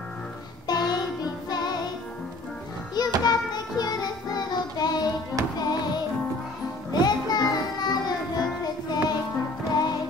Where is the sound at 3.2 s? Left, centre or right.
Left.